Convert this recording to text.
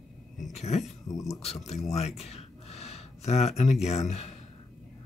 Okay, it would look something like that. And again,